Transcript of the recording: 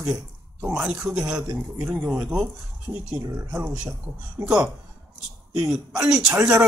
크게, 더 많이 크게 해야 되는 경우, 이런 경우에도 편집기를 하는 것이 않고, 그러니까 이 빨리 잘 자라.